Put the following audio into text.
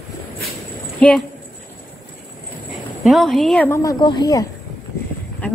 Here. No, here, Mama, go here.